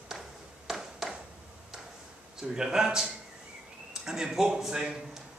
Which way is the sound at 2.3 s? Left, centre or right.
Centre.